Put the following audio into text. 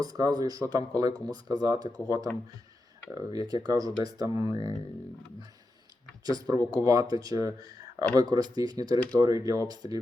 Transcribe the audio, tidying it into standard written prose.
Розказує, що там, коли кому сказати, кого там, як я кажу, десь там чи спровокувати, чи використати їхню територію для обстрілів.